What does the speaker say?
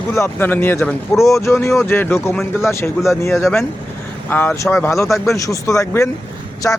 আপনারা নিয়ে যাবেন, প্রয়োজনীয় যে ডকুমেন্টগুলো সেগুলো নিয়ে যাবেন। আর সবাই ভালো থাকবেন, সুস্থ থাকবেন।